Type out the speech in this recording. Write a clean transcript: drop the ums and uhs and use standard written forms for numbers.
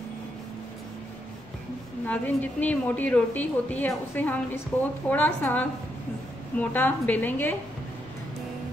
नाज़रीन, जितनी मोटी रोटी होती है उसे हम इसको थोड़ा सा मोटा बेलेंगे।